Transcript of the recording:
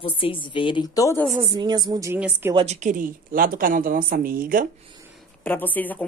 Vocês verem todas as minhas mudinhas que eu adquiri lá do canal da nossa amiga, para vocês.